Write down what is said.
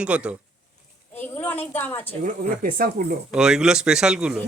কত? এইগুলো অনেক দাম আছে। এগুলো স্পেশাল কুলো। ও, এগুলো স্পেশালগুলো।